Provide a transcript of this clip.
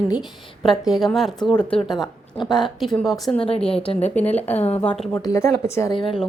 വേണ്ടി പ്രത്യേകം വറുത്ത് കൊടുത്ത് വിട്ടതാണ്. അപ്പോൾ ടിഫിൻ ബോക്സ് ഇന്ന് റെഡി ആയിട്ടുണ്ട്. പിന്നെ വാട്ടർ ബോട്ടിലിൽ തിളപ്പിച്ചേറിയ വെള്ളവും.